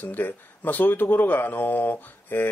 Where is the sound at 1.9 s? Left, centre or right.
Left.